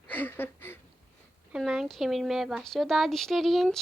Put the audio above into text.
Hemen kemirmeye başlıyor. Daha dişleri yeni.